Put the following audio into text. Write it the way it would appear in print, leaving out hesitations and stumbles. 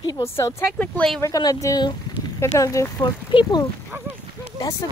People, so technically we're gonna do for people. That's the